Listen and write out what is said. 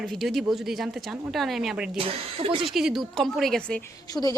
Video দিব, যদি জানতে চান ওটা আমি আবার দিব। তো 25 কেজি দুধ কম পড়ে গেছে শুধু।